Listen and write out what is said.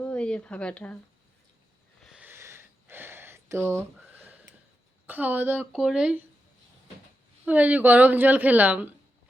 ওই যে ফাঁকাটা। তো খাওয়া দাওয়া করেই ওই যে গরম জল খেলাম।